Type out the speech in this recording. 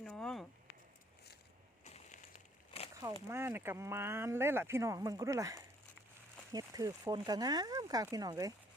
น้อง เข้ามาเนี่ยกับมานเลยล่ะพี่น้องมึงก็ดูล่ะ เฮ็ดถือฝนก็งามค่ะพี่น้องเอ้ย